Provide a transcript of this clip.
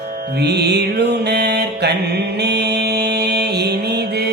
வீழுனர் கண்ணே இனிது.